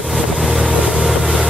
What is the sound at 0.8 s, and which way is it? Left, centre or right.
Vehicle, right.